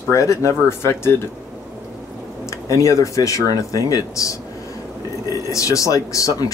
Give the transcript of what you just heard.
Spread. It never affected any other fish or anything. It's just like something